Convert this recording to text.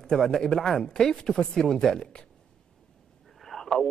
مكتب النائب العام، كيف تفسرون ذلك؟